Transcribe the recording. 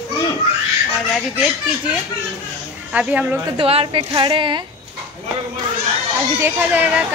और अभी वेट कीजिए, अभी हम लोग तो द्वार पे खड़े हैं, अभी देखा जाएगा।